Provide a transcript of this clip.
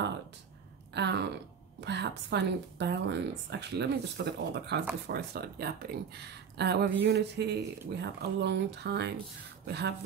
Perhaps finding balance. Actually, let me just look at all the cards before I start yapping. We have unity, we have alone time, we have